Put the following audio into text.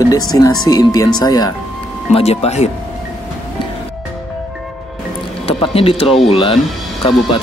Destinasi impian saya, Majapahit. Tepatnya di Trowulan, Kabupaten.